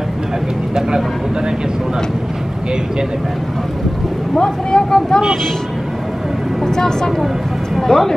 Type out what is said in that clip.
اگر تکڑا کبوتر ہے کہ سونا کہ وچیندے پئے؟ ما سر یو کبوتر 50-60 ہزار خرچ کرا۔